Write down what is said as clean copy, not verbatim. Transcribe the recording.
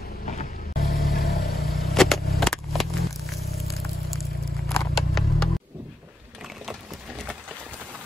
(no speech)